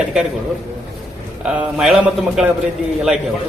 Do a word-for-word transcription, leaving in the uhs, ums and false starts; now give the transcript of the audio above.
ಅಧಿಕಾರಿಗಳು, ಆ, ಮಹಿಳಾ ಮತ್ತು ಮಕ್ಕಳ ಅಭಿವೃದ್ಧಿ ಇಲಾಖೆಯವರು.